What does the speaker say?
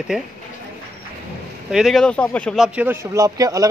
थे। तो ये देखिए दोस्तों, आपको शुभ लाभ चाहिए तो शुभ लाभ के अलग।